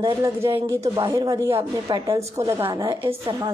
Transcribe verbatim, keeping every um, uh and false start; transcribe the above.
अंदर लग जाएंगी, तो बाहर वाली आपने पेटल्स को लगाना है इस तरह।